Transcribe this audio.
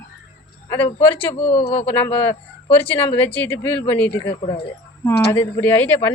அதை பொரிச்ச பூ நம்ம பொரிச்சு நம்ம வச்சுக்கிட்டு ஃபீல் பண்ணிட்டு இருக்கக்கூடாது. அது இப்படி ஐடியா.